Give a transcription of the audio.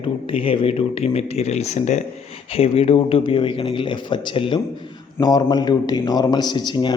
Duty, heavy duty മെറ്റീരിയൽസിന്റെ heavy duty ഉപയോഗിക്കണമെങ്കിൽ FHL-ഉം normal duty, normal stitching.